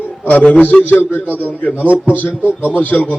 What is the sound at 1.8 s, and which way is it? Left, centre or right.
Speech, right.